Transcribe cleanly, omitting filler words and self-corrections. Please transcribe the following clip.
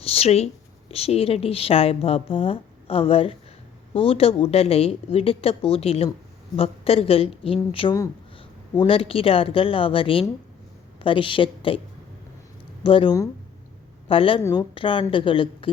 ஸ்ரீ ஷீரடி சாய்பாபா அவர் பூத உடலை விடுத்த போதிலும் பக்தர்கள் இன்றும் உணர்கிறார்கள் அவரின் பரிசத்தை. வரும் பல நூற்றாண்டுகளுக்கு.